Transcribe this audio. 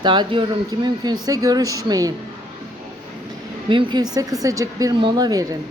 Daha diyorum ki mümkünse görüşmeyin. Mümkünse kısacık bir mola verin.